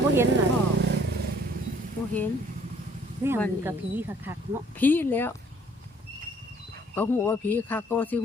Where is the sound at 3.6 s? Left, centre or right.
Centre.